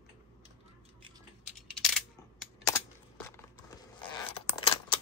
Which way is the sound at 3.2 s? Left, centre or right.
Centre.